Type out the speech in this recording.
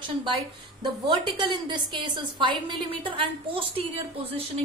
Bite. The vertical in this case is 5 mm and posterior positioning.